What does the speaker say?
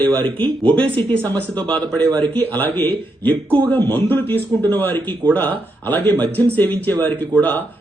వారికి, ఒబేసిటీ సమస్యతో బాధపడే వారికి, అలాగే ఎక్కువగా మందులు తీసుకుంటున్న వారికి కూడా, అలాగే మద్యం సేవించే వారికి కూడా.